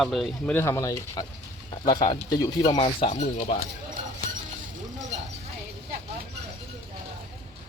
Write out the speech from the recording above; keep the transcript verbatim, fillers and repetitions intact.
เลยไม่ได้ทำอะไรอ่ะ ราคาจะอยู่ที่ประมาณสามหมื่นกว่าบาท